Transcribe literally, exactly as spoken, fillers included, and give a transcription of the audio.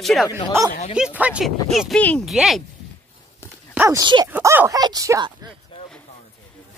Shit up. Oh, he's punching. He's being gay. Oh shit. Oh, headshot. You're a terrible commentator.